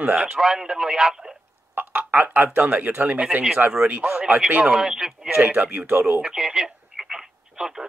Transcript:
Just randomly ask it. I've done that. You're telling me things I've already... I've been on jw.org. Okay, so